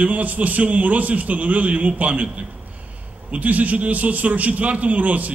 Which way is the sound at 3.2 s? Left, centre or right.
Right.